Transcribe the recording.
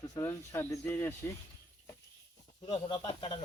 তো চলেন সাইডে দিয়ে আসি। ছোট ছোট পাক কাটানো।